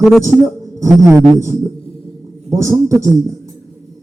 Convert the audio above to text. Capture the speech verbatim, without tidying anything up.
করেছিল, ফিরিয়ে দিয়েছিল। বসন্ত চাই না।